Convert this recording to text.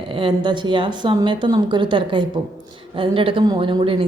എന്താ ചെയ്യുക, ആ സമയത്ത് നമുക്കൊരു തിരക്കായി പോകും. അതിന്റെ ഇടയ്ക്ക് മോനും കൂടി.